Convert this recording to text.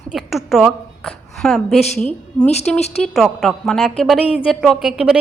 একটু টক, হ্যাঁ বেশি মিষ্টি মিষ্টি টক টক, মানে একেবারেই যে টক একেবারে।